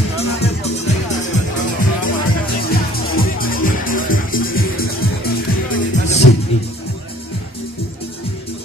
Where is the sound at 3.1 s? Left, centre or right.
Left.